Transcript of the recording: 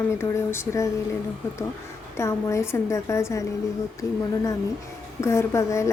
आम्ही थोडे उशिरा गेलेलो होतो, त्यामुळे संध्याकाळ झालेली होती, म्हणून आम्ही घर बघायला.